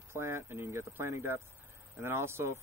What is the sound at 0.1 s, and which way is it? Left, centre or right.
Speech, right.